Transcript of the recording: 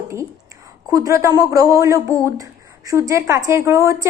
ক্ষুদ্রতম গ্রহ হলো বুধ। সূর্যের কাছের গ্রহ হচ্ছে